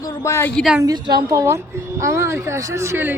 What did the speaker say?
Doğru bayağı giden bir rampa var. Ama arkadaşlar şöyle.